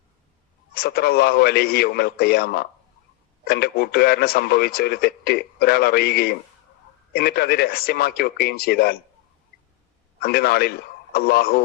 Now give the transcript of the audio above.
സത്തറല്ലാഹു അലൈഹി യൗമൽ ഖിയാമ. തന്റെ കൂട്ടുകാരന് സംഭവിച്ച ഒരു തെറ്റ് ഒരാൾ അറിയുകയും എന്നിട്ട് അത് രഹസ്യമാക്കി വെക്കുകയും ചെയ്താൽ അന്ത്യനാളിൽ അള്ളാഹു